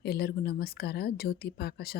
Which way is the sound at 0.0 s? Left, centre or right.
Left.